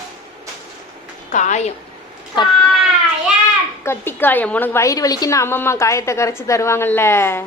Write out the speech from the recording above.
காயம். கட்டிக்காயம். உனக்கு வயிறு வலிக்குன்னு அம்மம்மா காயத்தை கரைச்சி தருவாங்கல்ல.